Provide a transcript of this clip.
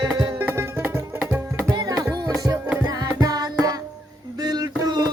मेरा होश उड़ा डाला। दिल।